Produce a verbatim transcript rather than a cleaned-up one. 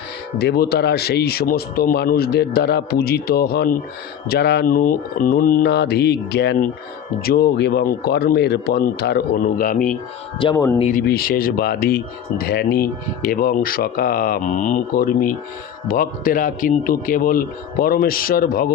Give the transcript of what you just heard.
দেবতারা সেই সমস্ত মানুষদের দ্বারা পূজিত হন যারা ন্যূনাধিক জ্ঞান, যোগ এবং কর্মের পন্থার অনুগামী, যেমন নির্বিশেষবাদী, ধ্যানী এবং সকাম কর্মী। ভক্তেরা কিন্তু কেবল পরমেশ্বর ভগবান।